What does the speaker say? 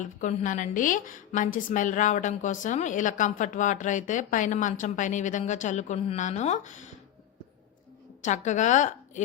కలుపుకుంటున్నానండి. మంచి స్మెల్ రావడం కోసం ఇలా కంఫర్ట్ వాటర్ అయితే పైన మంచం పైన ఈ విధంగా చల్లుకుంటున్నాను. చక్కగా.